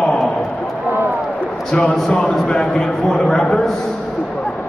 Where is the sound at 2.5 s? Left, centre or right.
Centre.